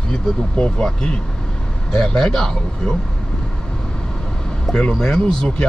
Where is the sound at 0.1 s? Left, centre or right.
Left.